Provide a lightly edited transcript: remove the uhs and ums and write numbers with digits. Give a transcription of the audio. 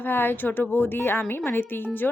ভাই, ছোট বৌদি, আমি, মানে তিনজন।